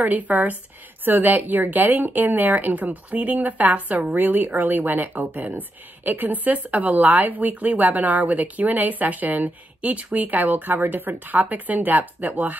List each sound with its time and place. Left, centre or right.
0.0 s speech: right